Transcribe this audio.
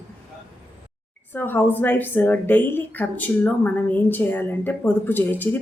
So house wives daily ఖర్చుల్లో మనం ఏం చేయాలంటే పొదుపు చేయొచ్చు. ఇది.